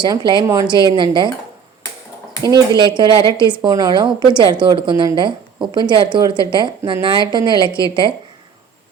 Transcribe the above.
Flame on ചെയ്യുന്നുണ്ട്. ഇനി ഇതിലേക്ക് ഒരു അര ടീസ്പൂണോളം ഉപ്പും ചേർത്ത് കൊടുക്കുന്നുണ്ട്. ഉപ്പും ചേർത്ത് കൊടുത്തിട്ട് നന്നായിട്ടൊന്ന് ഇളക്കിയിട്ട്.